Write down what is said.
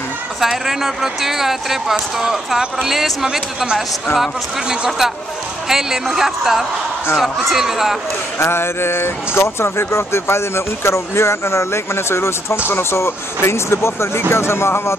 Og það er raun og veru bara að duga eða drepast og það er bara liðið sem að vill þetta mest og það er bara spurning hvort að heilinn og hjartað hjálpi til við það. Það er gott svona fyrir Gróttu, bæði með ungar og mjög efnilegar leikmenn eins og Louisa Thompson og svo reynsluboltar líka sem að hafa.